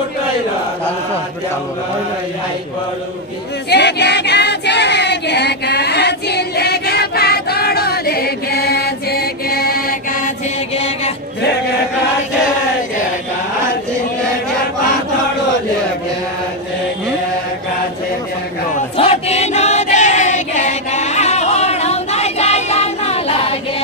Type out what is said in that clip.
चालु छ हस्पिटल चालु।